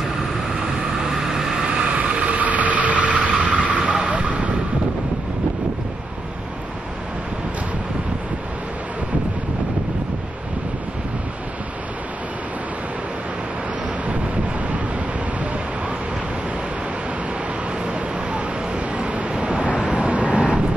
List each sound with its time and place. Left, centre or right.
1.1 s vehicle: centre
2.0 s vehicle: right
2.4 s vehicle: right
17.8 s vehicle: right